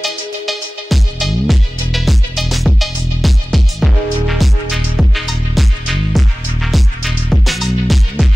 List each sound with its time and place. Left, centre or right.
0.0 s music: centre